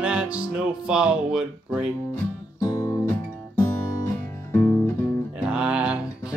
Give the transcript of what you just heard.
That snowfall would break. And I